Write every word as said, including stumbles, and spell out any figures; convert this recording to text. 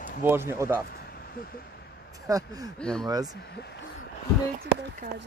Vožnje odavde. Nema veze. Neću da kažem.